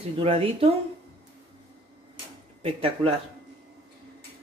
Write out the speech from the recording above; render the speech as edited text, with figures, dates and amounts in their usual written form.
Trituradito, espectacular.